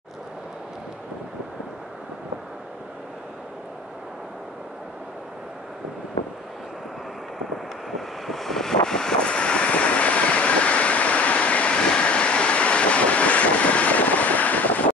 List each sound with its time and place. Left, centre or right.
7.9 s vehicle: centre
9.2 s vehicle: left